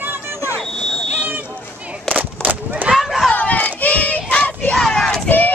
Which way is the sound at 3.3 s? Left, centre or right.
Left.